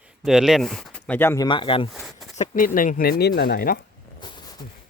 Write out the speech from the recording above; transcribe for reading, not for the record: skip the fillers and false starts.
เดินเล่นมาย่ำหิมะกัน สักนิดนึงนิดๆหน่อยๆเนาะ